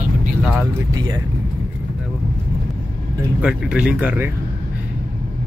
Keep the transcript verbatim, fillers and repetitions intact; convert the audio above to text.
लाल मिट्टी है, वो ड्रिलिंग कर रहे हैं।